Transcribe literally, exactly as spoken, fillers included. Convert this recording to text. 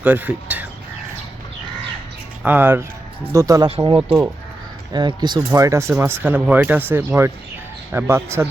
Square feet. আর দোতলা সম্ভবত কিছু ভয়েড আছে, মাঝখানে ভয়েড আছে, ভয়েড বাচ্চা।